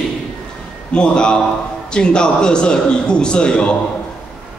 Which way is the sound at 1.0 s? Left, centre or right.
Centre.